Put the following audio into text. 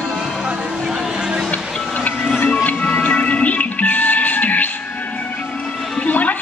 We could be sisters. Once.